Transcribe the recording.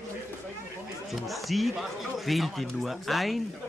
Zum Sieg fehlte nur ein